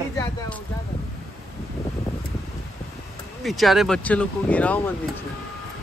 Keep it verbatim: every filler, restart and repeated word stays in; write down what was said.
बेचारे बच्चे लोग को गिराओ मत नीचे।